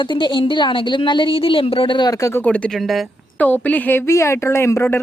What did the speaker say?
അതിന്റെ എൻഡിലാണെങ്കിലും നല്ല രീതിയിൽ എംബ്രോയ്ഡറി വർക്കൊക്കെ കൊടുത്തിട്ടുണ്ട്. ടോപ്പിൽ ഹെവി ആയിട്ടുള്ള എംബ്രോയ്ഡറി.